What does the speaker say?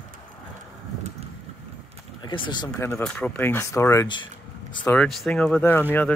I guess there's some kind of a propane storage thing over there on the other